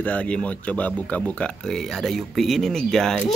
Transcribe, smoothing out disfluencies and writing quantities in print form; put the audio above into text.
Kita lagi mau coba buka-buka. Wih, ada Yupi ini nih guys.